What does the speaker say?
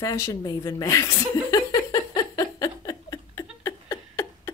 Fashion Maven Max.